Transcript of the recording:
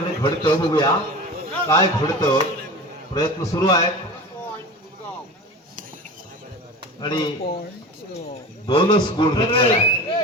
घडतं बघूया काय घडतं. प्रयत्न सुरू आहे आणि बोनस गुण घेतलेला आहे.